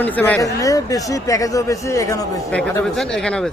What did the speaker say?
নিচে বাইরে। প্যাকেজ নিয়ে বেশি, প্যাকেজও বেশি, এখানেও বেশি। প্যাকেজও বেচেন, এখানেও বেচেন।